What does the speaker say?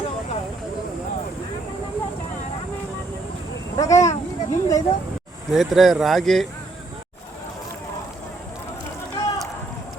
ಸ್ನೇಹಿತರೆ, ರಾಗಿ.